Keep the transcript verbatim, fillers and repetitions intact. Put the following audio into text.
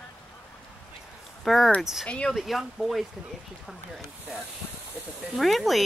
Birds. And you know that young boys can actually come here and fish. It's a fishing Really?